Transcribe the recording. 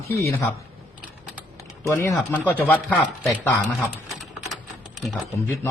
ที่นะครับ ตัวนี้นะครับมันก็จะวัดค่าแตกต่างนะครับ นี่ครับ ผมยึด